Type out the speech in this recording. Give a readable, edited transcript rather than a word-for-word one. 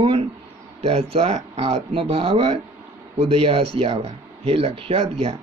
त्याचा आत्मभाव उदयास यावा, हे लक्षात घ्या.